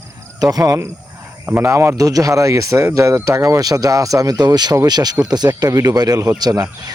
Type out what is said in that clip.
তখন মানে আমার ধৈর্য হারাই গেছে, যে টাকা পয়সা যা আছে আমি তো সবই শেষ করতেছি, একটা ভিডিও ভাইরাল হচ্ছে না।